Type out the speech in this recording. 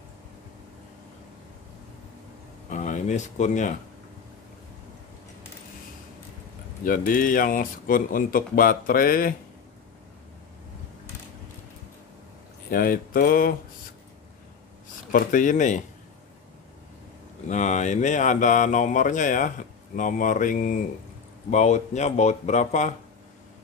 Nah, ini skunnya. Jadi yang skun untuk baterai yaitu seperti ini. Nah, ini ada nomornya ya, nomor ring bautnya, baut berapa.